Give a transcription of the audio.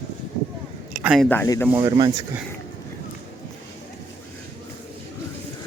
А і далі йдемо Вірменською.